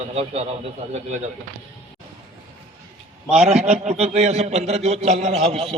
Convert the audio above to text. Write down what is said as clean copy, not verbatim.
धडगाव शहरामध्ये साजरा केला जातो. महाराष्ट्रात कुठंच नाही असं 15 दिवस चालणारा हा उत्सव.